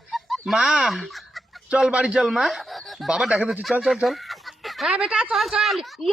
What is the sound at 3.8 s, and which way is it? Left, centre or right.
Chicken, centre.